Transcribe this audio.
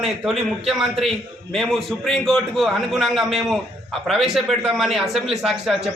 తొలి ముఖ్యమంత్రి మేము సుప్రీంకోర్టుకు అనుగుణంగా మేము ప్రవేశపెడతామని అసెంబ్లీ సాక్షిగా.